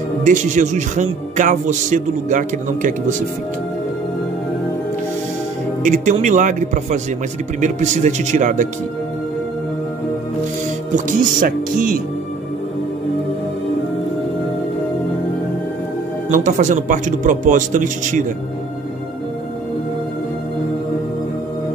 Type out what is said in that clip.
Deixe Jesus arrancar você do lugar que Ele não quer que você fique. Ele tem um milagre para fazer, mas Ele primeiro precisa te tirar daqui. Porque isso aqui não está fazendo parte do propósito, então Ele te tira.